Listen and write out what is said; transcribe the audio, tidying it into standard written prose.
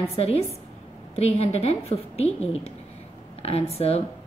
Answer is 358. Answer.